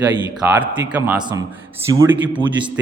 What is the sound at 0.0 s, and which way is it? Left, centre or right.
Speech, centre.